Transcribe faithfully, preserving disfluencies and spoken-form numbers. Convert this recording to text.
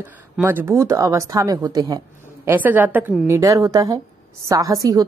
मजबूत अवस्था में होते हैं। ऐसा जातक निडर होता है, साहसी होता।